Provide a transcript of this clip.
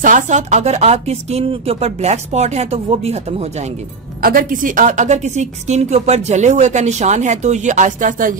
साथ साथ अगर आपकी स्किन के ऊपर ब्लैक स्पॉट है तो वो भी खत्म हो जाएंगे। अगर किसी स्किन के ऊपर जले हुए का निशान है तो ये आहिस्ता आहिस्ता।